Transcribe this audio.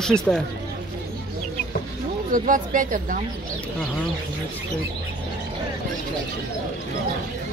Пушистая. Ну, за 25 отдам. Ага, 25.